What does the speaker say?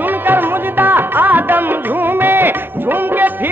सुनकर मुजदा आदम झूमे, झूम के फिर।